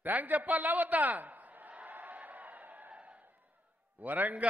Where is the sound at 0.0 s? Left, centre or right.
Right.